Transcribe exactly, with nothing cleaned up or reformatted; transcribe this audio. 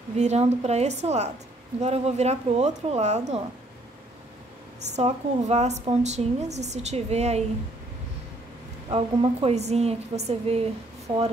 Virando pra esse lado. Agora eu vou virar pro outro lado, ó. Só curvar as pontinhas e se tiver aí alguma coisinha que você vê fora.